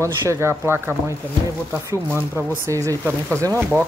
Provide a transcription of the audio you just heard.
Quando chegar a placa-mãe também, eu vou estar filmando para vocês aí também, fazendo um unboxing.